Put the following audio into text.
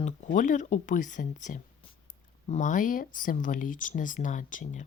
Колір у писанці має символічне значення.